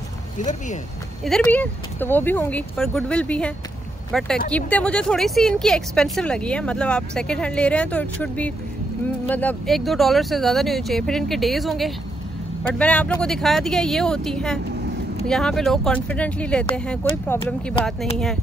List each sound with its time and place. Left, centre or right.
0.4 s speech: left
1.2 s speech: centre
17.0 s speech: centre
17.5 s speech: centre